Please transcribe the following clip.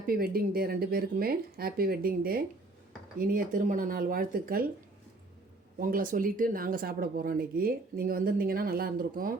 Happy wedding day ரெண்டு பேருக்குமே happy wedding day, இனிய திருமண நாள் வாழ்த்துக்கள். உங்களை சொல்லிவிட்டு நாங்கள் சாப்பிட போகிறோம் இன்றைக்கி. நீங்கள் வந்திருந்தீங்கன்னா நல்லா இருந்திருக்கும்.